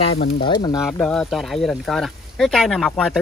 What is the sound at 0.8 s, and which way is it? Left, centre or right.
Speech, centre.